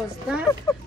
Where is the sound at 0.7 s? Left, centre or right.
Centre.